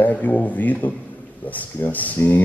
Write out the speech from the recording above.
Leve o ouvido das criancinhas.